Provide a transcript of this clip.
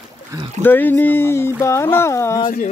दैनि बाना।